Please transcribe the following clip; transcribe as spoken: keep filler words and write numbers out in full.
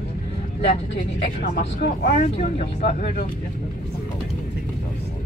Latið tygum í egna masku áðrenn tygum hjálpa øðrum.